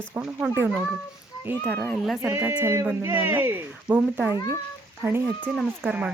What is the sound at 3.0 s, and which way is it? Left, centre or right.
Speech, right.